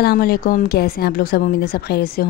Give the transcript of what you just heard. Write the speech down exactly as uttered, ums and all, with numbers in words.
अस्सलाम वालेकुम, कैसे हैं आप लोग सब? उम्मीद है सब खैरियत से।